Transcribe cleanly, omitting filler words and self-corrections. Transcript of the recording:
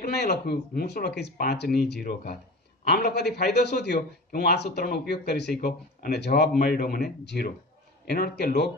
નહીં લખું, હું શું લખીશ? 5ની 0 ઘાત. આમ લખવાથી ફાયદો શું થયો કે હું આ સૂત્રનો ઉપયોગ કરી શક્યો અને જવાબ મળ્યો મને 0. એનો અર્થ કે લોગ.